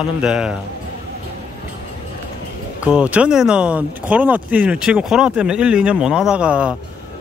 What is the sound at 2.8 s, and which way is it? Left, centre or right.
Speech, centre.